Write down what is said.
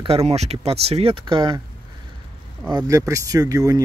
Кармашки, подсветка для пристегивания.